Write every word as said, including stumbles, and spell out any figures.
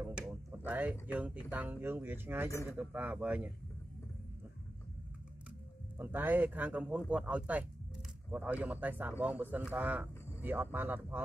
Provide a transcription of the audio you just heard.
បងប្អូនប៉ុន្តែយើងទីតាំងយើងវាឆ្ងាយយើងយើងទៅប្រើអាវែងប៉ុន្តែខាងក្រុមហ៊ុនគាត់ឲ្យតេស្តគាត់ឲ្យយកមកតេស្តសាកល្បងបើសិនតាវាអត់បានលទ្ធផល។